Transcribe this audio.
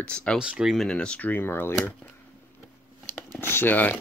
I was screaming in a stream earlier.